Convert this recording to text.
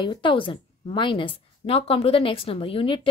5000 minus. Now come to the next number. Unit.